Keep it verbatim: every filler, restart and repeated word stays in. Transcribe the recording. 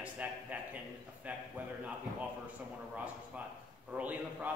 That, that can affect whether or not we offer someone a roster spot early in the process.